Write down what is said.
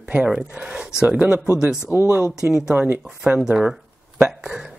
Repair it. So I'm gonna put this little teeny tiny fender back.